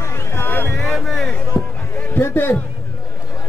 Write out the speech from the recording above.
Gente.